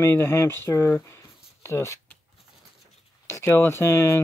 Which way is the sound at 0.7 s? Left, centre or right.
Left.